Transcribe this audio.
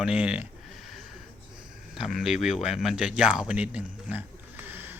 นี่ ทำรีวิวไว้มันจะยาวไปนิดนึงนะ